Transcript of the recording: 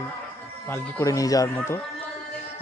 পালকি করে নিয়ে যাওয়ার মতো।